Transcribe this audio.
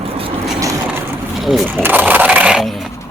โอ้โห